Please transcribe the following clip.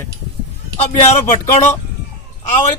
આ બિહારો ભટકણો આ વળી.